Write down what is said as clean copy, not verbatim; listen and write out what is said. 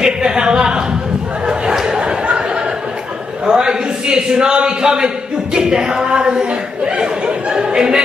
Get the hell out. All right, you see a tsunami coming, you get the hell out of there. And then